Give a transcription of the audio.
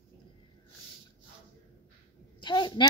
Okay, now.